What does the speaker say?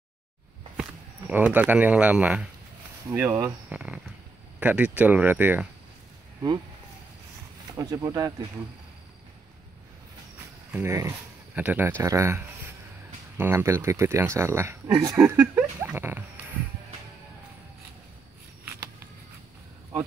Oh, tekan yang lama. Iya. Gak dicul berarti ya. Hmm? Ojo potake. Ini adalah cara mengambil bibit yang salah.